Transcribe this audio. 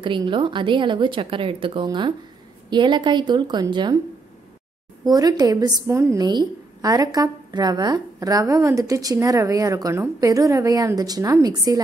எடுக்கிறீங்களோ அதே அளவு சர்க்கரை எடுத்துக்கோங்க. ஏலக்காய் தூள் கொஞ்சம், 1 டேபிள் ஸ்பூன் நெய், அரை கப் ரவை. ரவை வந்துட்டு சின்ன ரவையாக இருக்கணும். பெரு ரவையாக இருந்துச்சுன்னா மிக்சியில்.